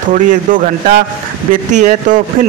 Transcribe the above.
थोड़ी 1-2 घंटा बीतती है तो फिर।